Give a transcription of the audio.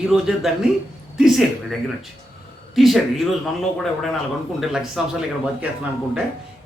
ఈ రోజే దాన్ని తీసేయండి, మీ దగ్గర నుంచి తీసేయండి. ఈరోజు మనలో కూడా ఎవడైనా అలా అనుకుంటే 1,00,000 సంవత్సరాలు ఇక్కడ బతికేస్తున్నా అనుకుంటే.